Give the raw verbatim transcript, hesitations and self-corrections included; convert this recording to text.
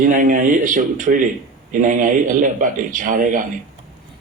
ဒီနိုင်ငံရေးအရှုပ်အထွေးတွေဒီနိုင်ငံရေးအလှည့်အပတ်တွေကြားထဲကနေ။